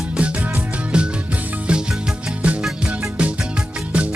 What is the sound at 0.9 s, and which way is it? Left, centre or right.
Music, centre.